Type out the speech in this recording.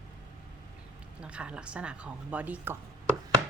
นะคะ ลักษณะของ body กล่อง